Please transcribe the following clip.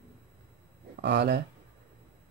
على.